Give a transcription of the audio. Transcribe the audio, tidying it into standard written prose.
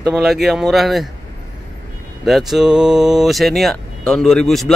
Ketemu lagi yang murah nih, Daihatsu Xenia tahun 2011.